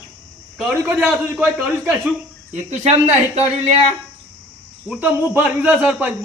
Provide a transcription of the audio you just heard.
કર્યું કોઈ આ સુધી કોઈ કર્યું જ કશું? એક શેમ નહીં કર્યું લ્યા? હું ભર્યું છે સરપંચ.